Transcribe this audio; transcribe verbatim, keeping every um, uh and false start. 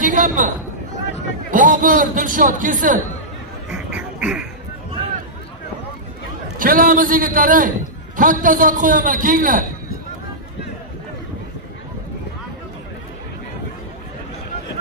Kelganmi? Bobur, Dilshod kelsin. Kelamiz yigitlar, ey. Katta zot qo'yaman, kelinglar.